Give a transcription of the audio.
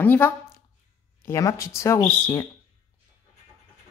On y va. Il y a ma petite sœur aussi.